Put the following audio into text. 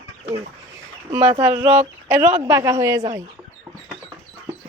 মাথার রগ রগ বাঁকা হয়ে যায়।